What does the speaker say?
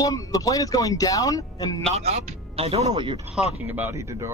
The plane is going down and not up. I don't know what you're talking about, Itadori.